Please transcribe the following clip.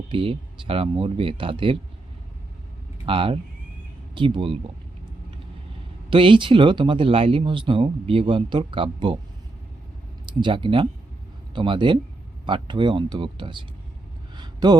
পেয়ে যারা মরবে তাদের আর কি বলবো। তো এই ছিল তোমাদের লাইলি মজনু বিয়োগান্তক কাব্য, যা কিনা তোমাদের পাঠ্য বইয়ে অন্তর্ভুক্ত আছে। তো।